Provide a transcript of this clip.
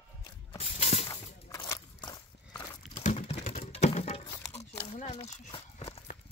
هنا أنا شو.